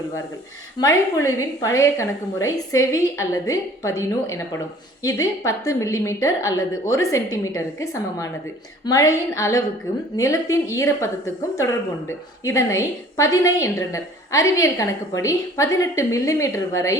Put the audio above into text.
கொள்வார்கள். மழைப்பொழிவின் பழைய கணக்கு முறை செவி அல்லது பதினு எனப்படும். இது 10 மில்லிமீட்டர் அல்லது 1 சென்டிமீட்டருக்கு சமமானது. மழையின் அளவுக்கும் நிலத்தின் ஈரப்பதத்துக்கும் தொடர்பு உண்டு. இதனை பதினை என்றனர். அறிவியல் கணக்குப்படி 18 மில்லிமீட்டர் வரை.